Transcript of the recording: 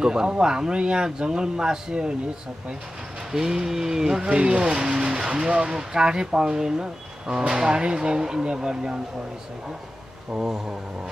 अब हाम्रो यहाँ जङ्गल मास्यो नि सबै। ए यो हाम्रो अब काठै पाउँदैन, काठै चाहिँ इन्डियाबाट ल्याउनु परिसक्यो। हो।